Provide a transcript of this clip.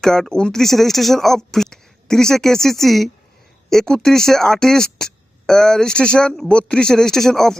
Card, 29-এ registration of, 30-এ KCC, 31-এ artist registration, 32-এ registration of.